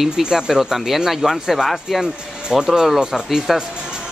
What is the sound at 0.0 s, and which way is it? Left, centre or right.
Speech, centre.